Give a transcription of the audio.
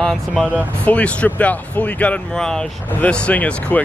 Lancer motor, fully stripped out, fully gutted Mirage. This thing is quick.